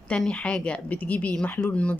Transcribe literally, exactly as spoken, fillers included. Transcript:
تاني حاجة بتجيبي محلول.